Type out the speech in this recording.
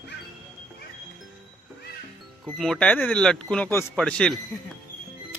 खूप मोठा आहे ते, लटकू नकोस, पडशील.